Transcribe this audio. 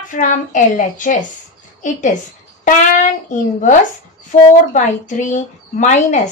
From LHS, it is tan inverse 4 by 3 minus.